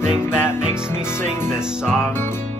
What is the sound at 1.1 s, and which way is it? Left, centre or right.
Music, left.